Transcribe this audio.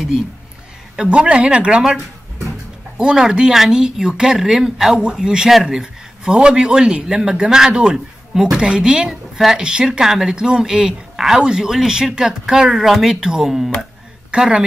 الجملة هنا grammar، honor دي يعني يكرم أو يشرف، فهو بيقول لي لما الجماعة دول مجتهدين فالشركة عملت لهم إيه؟ عاوز يقول لي الشركة كرمتهم.